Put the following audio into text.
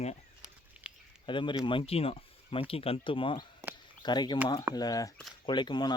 அதே மாதிரி மங்கினும் மங்கி கந்துமா கரைக்குமா இல்லை குலைக்குமான்னு.